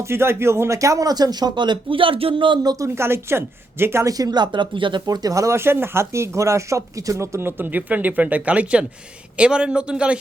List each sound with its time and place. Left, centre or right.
0.0 s speech: right
2.6 s speech: right
4.0 s speech: right
5.0 s speech: right; by 10.2 s centre